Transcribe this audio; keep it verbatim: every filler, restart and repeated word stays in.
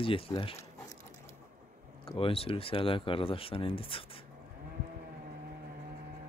Getdilər. Qoyun sürüsü hələ Qaradaşdan indi çıxdı.